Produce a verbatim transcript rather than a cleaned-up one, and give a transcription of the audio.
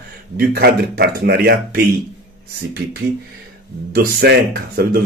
Du cadre partenariat pays C P P de cinq, ça veut dire.